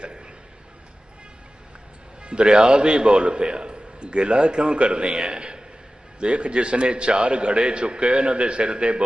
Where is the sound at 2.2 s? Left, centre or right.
Right.